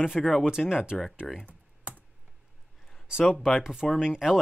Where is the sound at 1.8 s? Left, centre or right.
Right.